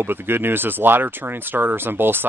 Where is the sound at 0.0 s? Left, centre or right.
Right.